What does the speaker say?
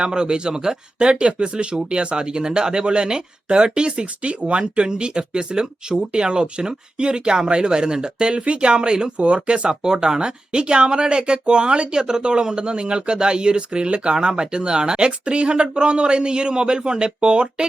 Camera ഉപയോഗിച്ച് നമുക്ക് 30 FPS shoot ചെയ്യാൻ സാധിക്കുന്നുണ്ട്. അതേപോലെ തന്നെ 30, 60, 120 FPS shoot ചെയ്യാനുള്ള ഓപ്ഷനും ഈ ഒരു ക്യാമറയിൽ വരുന്നുണ്ട്. സെൽഫി ക്യാമറയിലും 4K സപ്പോർട്ടാണ്. ഈ ക്യാമറയുടെയൊക്കെ ക്വാളിറ്റി എത്രത്തോളം ഉണ്ടെന്ന് നിങ്ങൾക്ക് ദാ ഈ ഒരു സ്ക്രീനിൽ കാണാൻ പറ്റുന്നതാണ്. X300 Pro എന്ന് പറയുന്ന ഈ ഒരു മൊബൈൽ ഫോണിന്റെ പോർട്രേറ്റ്